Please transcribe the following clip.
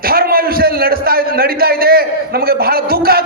ಧರ್ಮ ವಿಷಯದಲ್ಲಿ ನಡೀತಾ ಇದೆ. ನಮಗೆ ಬಹಳ ದುಃಖ.